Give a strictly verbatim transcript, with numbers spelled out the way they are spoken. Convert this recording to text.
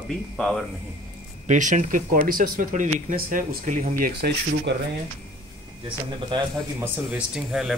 अभी पावर नहीं। पेशेंट के कॉर्डिसेप्स में थोड़ी वीकनेस है, उसके लिए हम ये एक्सरसाइज शुरू कर रहे हैं। जैसे हमने बताया था कि मसल वेस्टिंग है लेफ्ट।